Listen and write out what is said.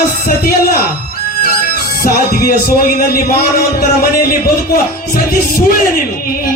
ಸತಿಯಲ್ಲ, ಸಾಧ್ವಿಯ ಸೋಗಿನಲ್ಲಿ ಮಾನವಂತರ ಮನೆಯಲ್ಲಿ ಬದುಕುವ ಸತಿ ಸೂಳೆ ನೀನು.